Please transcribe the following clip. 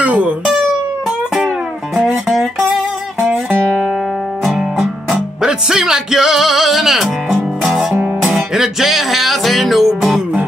But it seemed like you're in a jailhouse ain't no blues.